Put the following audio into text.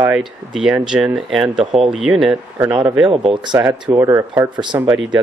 The engine and the whole unit are not available because I had to order a part for somebody the